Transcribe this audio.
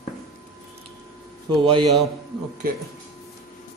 So ஒய்யா? Okay.